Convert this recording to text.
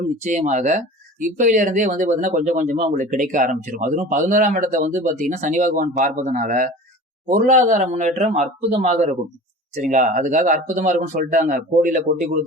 நிச்சயமாக இப்பையிலிருந்தே வந்து பார்த்தீங்கன்னா கொஞ்சம் கொஞ்சமா உங்களுக்கு கிடைக்க ஆரம்பிச்சிடும். அதுவும் 11ஆம் இடத்தை வந்து பார்த்தீங்கன்னா சனி பகவான் பார்ப்பதனால பொருளாதார முன்னேற்றம் அற்புதமாக இருக்கும். சரிங்களா? அதுக்காக அற்புதமா இருக்கும்னு சொல்லிட்டாங்க. கோடியில கொட்டி.